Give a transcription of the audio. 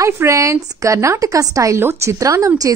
Hi friends, Karnataka స్టైల్లో చిత్రాన్నం.